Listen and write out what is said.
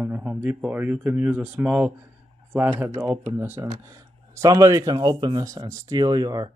Or Home Depot, or you can use a small flathead to open this, and somebody can open this and steal your.